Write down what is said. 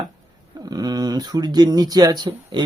সূর্যের নিচে আছে। এই।